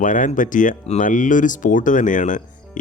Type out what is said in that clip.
വരാൻ പറ്റിയ നല്ലൊരു സ്പോട്ട് തന്നെയാണ്.